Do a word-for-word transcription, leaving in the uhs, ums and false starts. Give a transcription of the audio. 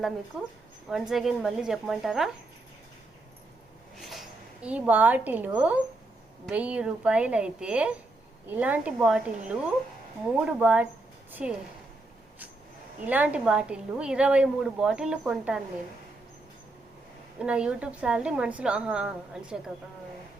మీకు once again మళ్ళీ చెప్పమంటారా? ఈ బాటిలు వెయ్యి రూపాయలు అయితే ఇలాంటి బాటిళ్ళు మూడు బాటి ఇలాంటి బాటిళ్ళు ఇరవై మూడు బాటిళ్ళు కొంటాను నేను. నా యూట్యూబ్ శాలరీ మనసులో ఆహా అనిసేక.